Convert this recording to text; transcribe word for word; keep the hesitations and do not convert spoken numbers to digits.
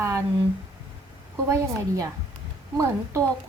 าร พูดว่ายังไงดีอะ เหมือนตัว